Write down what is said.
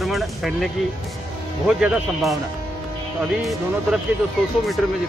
संक्रमण फैलने की बहुत ज़्यादा संभावना है। तो अभी दोनों तरफ के जो 100-100 मीटर में।